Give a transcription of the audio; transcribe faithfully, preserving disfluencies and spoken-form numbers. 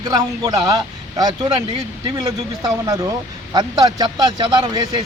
విగ్రహం కూడా ఆ, చూడండి, టీవీలో చూపిస్తా ఉన్నారు. అంతా చెత్త చెదారం వేసేసి.